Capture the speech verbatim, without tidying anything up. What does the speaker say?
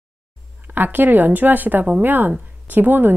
악기를 연주하시다 보면 기본